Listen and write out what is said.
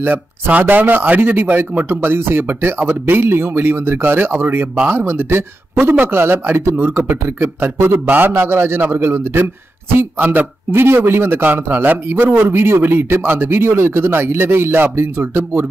இல்ல, சாதாரண அடிதடி வழக்கு மட்டும் பதிவு செய்யப்பட்டு அவர் பெயிலையும் வெளிவந்திருக்காரு. அவருடைய பார் வந்துட்டு பொதுமக்களால் அடித்து நொறுக்கப்பட்டிருக்கு. தற்போது பார் நாகராஜன் அவர்கள் வந்துட்டு அந்த வீடியோ வெளிவந்த காரணத்தினால இவர் ஒரு வீடியோ வெளியிட்டு அந்த வீடியோல இருக்கிறது நான் இல்லவே இல்லை அப்படின்னு சொல்லிட்டு ஒரு